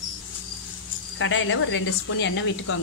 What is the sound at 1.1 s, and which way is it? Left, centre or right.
Speech, left.